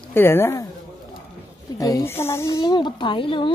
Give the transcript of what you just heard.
Hei da na. Ke coloring batai lu.